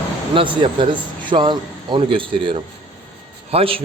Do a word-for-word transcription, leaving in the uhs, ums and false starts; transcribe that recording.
Nasıl yaparız? Şu an onu gösteriyorum. H.